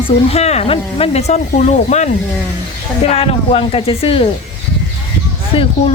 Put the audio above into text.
05มันเป็นส้นคูลูกมัน แต่ว่าน้องกวางก็จะซื้อคู่